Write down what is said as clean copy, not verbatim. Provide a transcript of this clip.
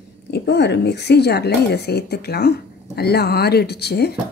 இப்போ ஒரு மிக்சி ஜாரில் இதை சேர்த்துக்கலாம். நல்லா ஆறிடுச்சு.